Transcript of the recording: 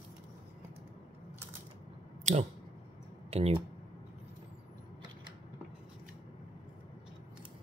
Oh, can you?